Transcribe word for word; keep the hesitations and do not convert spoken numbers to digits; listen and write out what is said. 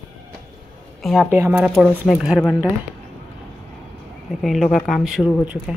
यहाँ पे हमारा पड़ोस में घर बन रहा है, देखो इन लोगों का काम शुरू हो चुका है।